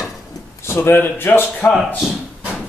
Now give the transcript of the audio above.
so that it just cuts.